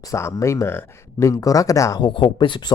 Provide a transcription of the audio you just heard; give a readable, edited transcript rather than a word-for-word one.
13 ไม่มา 1 กรกฎาคม 66 เป็น